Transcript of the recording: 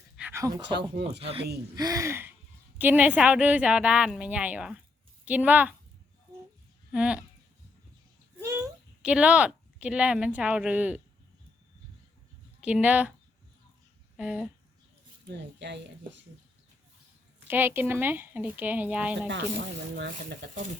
มันเช้าหูเช้าดี กินในเช้าดื้อเช้าด้านไม่ใหญ่วะกินบ่ ฮะ กินโลดกินแล้วมันเช้าดื้อ กินเด้อ เออ เหนื่อยใจอันนี้สิ แกะกินนะไหมอันนี้แกะให้ยายนะกิน ไว้มันมากันแล้วก็ต้ม